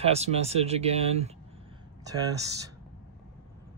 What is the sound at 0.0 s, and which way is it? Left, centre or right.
Speech, centre.